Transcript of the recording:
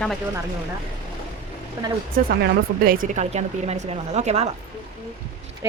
പറ്റുമോ എന്ന് അറിഞ്ഞുകൂടാ. ഇപ്പം നല്ല ഉച്ച സമയമാണ്. നമ്മൾ ഫുഡ് കഴിച്ചിട്ട് കളിക്കാമെന്ന് തീരുമാനിച്ചിട്ടാണ് വന്നത്. ഓക്കെ, വാ വാ.